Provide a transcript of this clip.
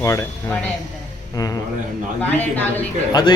ವಾಡೆ. ವಡೆ ಅಂತಾರೆ. ಬಾಳೆಹಣ್ಣು ಬಾಳೆಹಣ್ಣು ಆಗಲಿಕ್ಕೆ. ಅದು.